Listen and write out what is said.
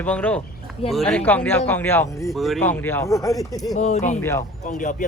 เบิ่งดู อันนี้กล่องเดียว กล่องเดียว กล่องเดียว กล่องเดียว กล่องเดียวเปลี่ยน